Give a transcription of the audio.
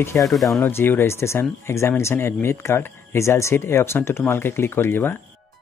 Here to download GU registration examination admit card result sheet, এই অপশ্যনটো তোমালোকে click কৰি দিবা।